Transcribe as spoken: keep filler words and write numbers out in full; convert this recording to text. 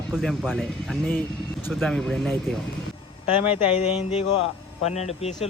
కప్పులు తెంపాలి అన్నీ. చూద్దాం ఇప్పుడు ఎన్ని అవుతాయో. టైం అయితే ఐదు అయింది. ఇగో పన్నెండు పీసులు.